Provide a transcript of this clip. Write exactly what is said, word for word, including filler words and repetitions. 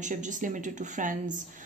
Just limited to friends.